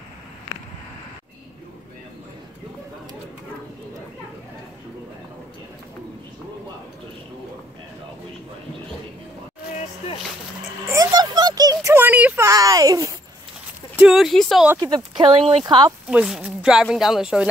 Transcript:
It's a fucking 25! Dude, he's so lucky the Killingly cop was driving down the road.